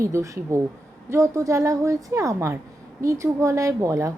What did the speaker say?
দোষী বউ, যত জ্বালা হয়েছে আমার। নিচু গলায় বলা।